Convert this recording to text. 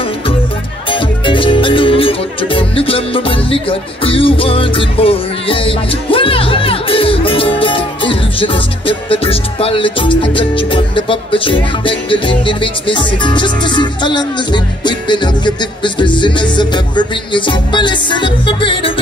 I know you got to run the glamour and you got you wanted more, yeah. Voila! Illusionist, hypnotist, politics, they got you on the puppet string, dangling, it makes me sick. Just to see how long it's been, we've been held captive as prisoners of every your skin. But listen up for.